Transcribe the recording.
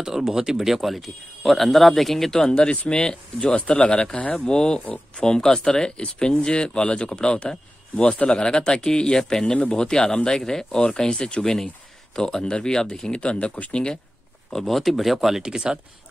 और बहुत ही बढ़िया क्वालिटी। और अंदर आप देखेंगे तो अंदर इसमें जो अस्तर लगा रखा है वो फोम का अस्तर है, स्पंज वाला जो कपड़ा होता है वो अस्तर लगा रखा है ताकि यह पहनने में बहुत ही आरामदायक रहे और कहीं से चुभे नहीं। तो अंदर भी आप देखेंगे तो अंदर कुशनिंग है और बहुत ही बढ़िया क्वालिटी के साथ।